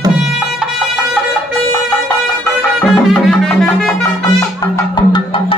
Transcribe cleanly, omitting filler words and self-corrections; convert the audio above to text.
(no speech)